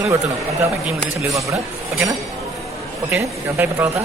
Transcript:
పెడుతున్నాం, అంతే తప్ప ఇంకేం ఉద్దేశం లేదు మాకు కూడా. ఓకేనా? ఓకే, ఇదంతా అయిపోయిన తర్వాత.